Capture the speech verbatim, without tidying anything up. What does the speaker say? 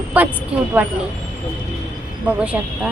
खूपच क्यूट वाटली, बघू शकता.